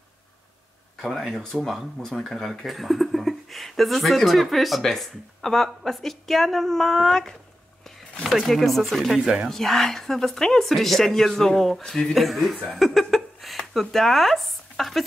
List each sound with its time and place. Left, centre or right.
1.0 s a woman's voice: centre
8.2 s speech: centre
9.1 s speech: centre
9.5 s a woman's voice: centre